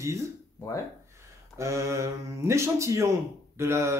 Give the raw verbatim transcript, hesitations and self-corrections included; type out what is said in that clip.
Ouais. Un échantillon de la.